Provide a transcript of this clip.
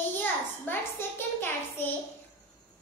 Yes, but second cat say.